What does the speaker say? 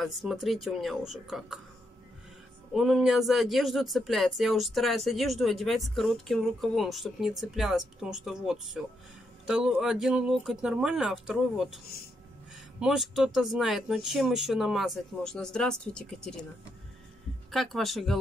Смотрите, у меня уже как. Он у меня за одежду цепляется. Я уже стараюсь одежду одевать с коротким рукавом, чтобы не цеплялось, потому что вот все. Один локоть нормально, а второй вот. Может, кто-то знает, но чем еще намазать можно? Здравствуйте, Катерина. Как ваша голова?